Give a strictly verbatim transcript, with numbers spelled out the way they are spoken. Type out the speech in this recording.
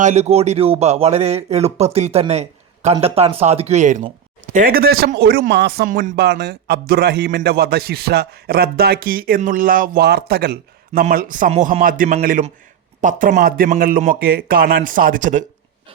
നാല് കോടി രൂപ വളരെ എളുപ്പത്തിൽ തന്നെ കണ്ടെത്താൻ സാധിക്കുകയായിരുന്നു. ഏകദേശം ഒരു മാസം മുൻപാണ് അബ്ദുറഹീമിന്റെ വധശിക്ഷ റദ്ദാക്കി എന്നുള്ള വാർത്തകൾ നമ്മൾ സമൂഹ മാധ്യമങ്ങളിലും പത്രമാധ്യമങ്ങളിലുമൊക്കെ കാണാൻ സാധിച്ചത്.